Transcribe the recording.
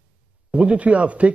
Wouldn't you have taken